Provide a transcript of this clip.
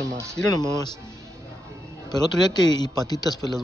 Nomás, mira nomás. Pero otro día que y patitas, pues las.